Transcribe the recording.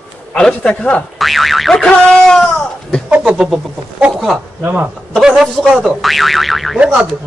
Caloosha taaka haa. Wakaa. Oka. Nama. Dabada raaf isu qaadato. Ma qaaday?